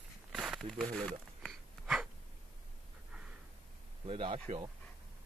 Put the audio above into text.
Teď bude hledat. Hledáš, jo?